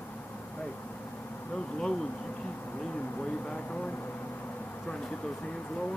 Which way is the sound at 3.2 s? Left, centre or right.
Centre.